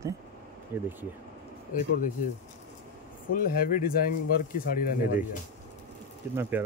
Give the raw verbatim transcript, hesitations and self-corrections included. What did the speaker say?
ये देखिए, एक और देखिए, full heavy design work की साड़ी रहने वाली है। कितना प्यारा।